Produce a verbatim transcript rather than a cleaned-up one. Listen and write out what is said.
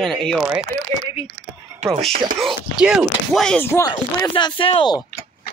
Are you alright? Are you okay, baby? Bro, shut. Dude, what is wrong? What if that fell?